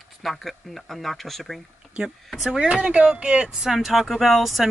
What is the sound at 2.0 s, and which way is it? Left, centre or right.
Speech, centre.